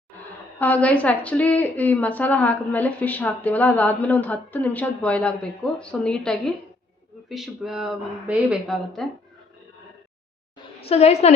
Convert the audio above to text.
Guys, actually ಈ ಮಸಾಲ ಹಾಕಿದ್ಮೇಲೆ fish ಹಾಕ್ತೀವಲ್ಲ, ಅದಾದಮೇಲೆ ಒಂದು 10 ನಿಮಿಷ ಬಾಯ್ಲ್ ಆಗಬೇಕು. ಸೊ ನೀಟಾಗಿ ಫಿಶ್ ಬೇಯಬೇಕಾಗತ್ತೆ. ಸೊ ಗೈಸ್, ನಾನು.